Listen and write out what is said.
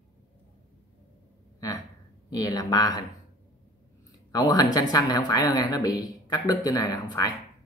Như vậy là ba hình. Còn có hình xanh xanh này không phải đâu nha, nó bị cắt đứt chỗ này là không phải.